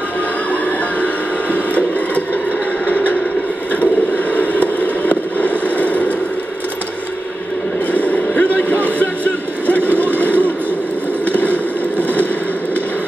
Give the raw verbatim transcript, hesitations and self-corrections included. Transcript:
Here they come, section! Check the local troops!